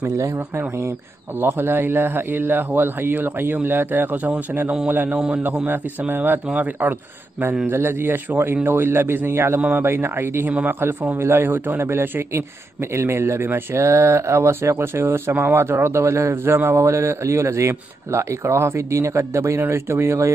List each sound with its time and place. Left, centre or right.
0.0 s speech: right
1.4 s a man's voice: right